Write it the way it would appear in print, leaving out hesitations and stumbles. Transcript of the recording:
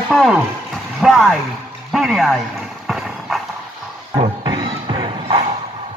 2 by Biniay.